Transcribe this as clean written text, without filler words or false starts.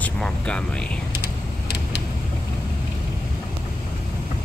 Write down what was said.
Montgomery.